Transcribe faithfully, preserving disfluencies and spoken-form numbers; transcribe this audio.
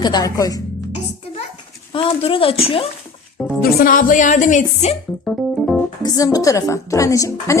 Kadar koy. İşte bak. Aa, Duru da açıyor. Dur sana abla yardım etsin. Kızım bu tarafa. Dur anneciğim. Anne.